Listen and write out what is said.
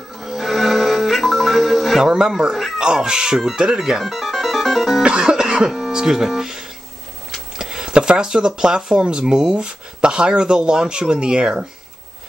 Now remember, oh shoot, did it again. Excuse me. The faster the platforms move, the higher they'll launch you in the air.